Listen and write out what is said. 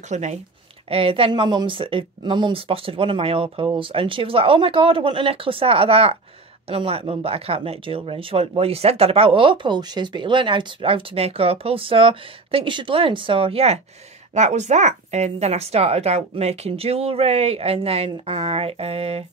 Me. Then my mum spotted one of my opals and she was like, oh my God, I want a necklace out of that. And I'm like, Mum, but I can't make jewellery. And she went, well, you said that about opals. She says, but you learn how to make opals, so I think you should learn. So yeah, that was that. And then I started out making jewellery, and then I